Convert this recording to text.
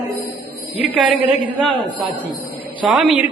இருக்காருங்கிறதுக்கு இதுதான் சாட்சி. சுவாமி.